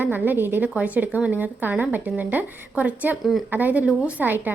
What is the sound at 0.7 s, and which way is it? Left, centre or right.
A woman's voice, right.